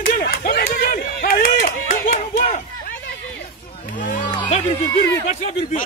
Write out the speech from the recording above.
Dele, vai pra dentro dele. Aí, vambora, vambora. Vai, Birubiru, Birubiru, bate lá, Birubiru.